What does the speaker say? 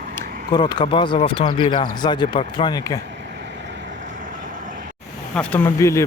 Коротка база в автомобіля, ззаді парктроніки. Автомобілі.